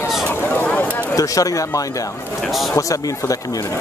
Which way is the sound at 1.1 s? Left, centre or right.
Left.